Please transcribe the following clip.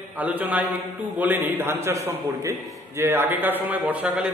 আলোচনায় একটু বলে নিই ধান চাষ সম্পর্কে, যে আগেকার সময় বর্ষাকালে।